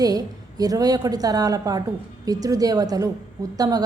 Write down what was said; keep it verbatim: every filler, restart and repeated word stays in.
ఇరవై ఒకటి తరాల పాటు పితృదేవతలు ఉత్తమ.